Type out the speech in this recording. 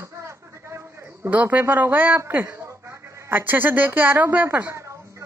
दो पेपर हो गए आपके, अच्छे से दे के आ रहे हो पेपर?